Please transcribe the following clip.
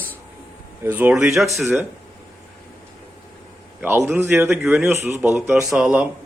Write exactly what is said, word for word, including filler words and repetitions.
E, zorlayacak sizi. E, Aldığınız yere de güveniyorsunuz. Balıklar sağlam.